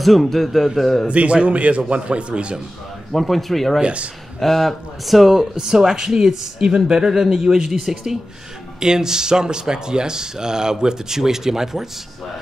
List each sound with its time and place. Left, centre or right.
0.0 s a man's voice: centre
1.0 s a man's voice: right
3.1 s speech: centre
3.8 s a man's voice: right
4.4 s speech: centre